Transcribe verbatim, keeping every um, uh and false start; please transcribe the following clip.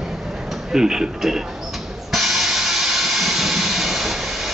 Hősök tere.